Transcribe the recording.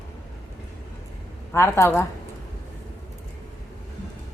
పాడతావుగా.